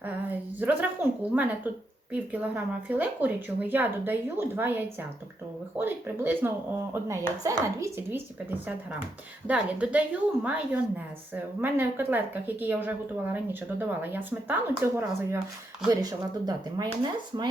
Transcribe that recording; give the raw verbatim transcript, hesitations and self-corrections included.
З розрахунку в мене тут пів кілограма філе курячого, я додаю два яйця, тобто виходить приблизно одне яйце на двісті-двісті п'ятдесят грам. Далі додаю майонез. В мене в котлетках, які я вже готувала раніше, додавала я сметану, цього разу я вирішила додати майонез.